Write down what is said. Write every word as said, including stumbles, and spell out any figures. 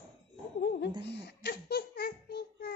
Bentar.